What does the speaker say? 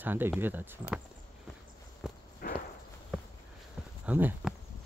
차인데 위에다 치면 안 돼. 어메.